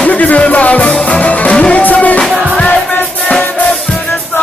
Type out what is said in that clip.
You give me love. You to me.